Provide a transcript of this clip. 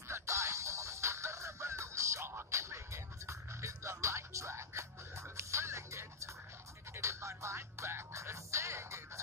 The diamond, the revolution, keeping it in the right track, feeling it in my mind back, seeing it.